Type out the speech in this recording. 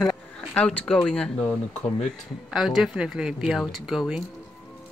Outgoing. Non-commit. I'll definitely be outgoing.